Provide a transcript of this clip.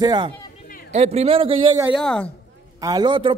Sea, el primero que llega allá, al otro.